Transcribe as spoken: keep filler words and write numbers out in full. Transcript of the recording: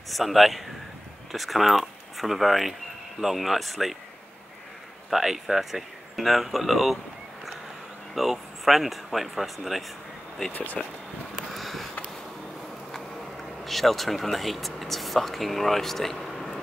Sunday, just come out from a very long night's sleep, about eight thirty. And uh, we've got a little, little friend waiting for us underneath the tuk-tuk. Sheltering from the heat, it's fucking roasting.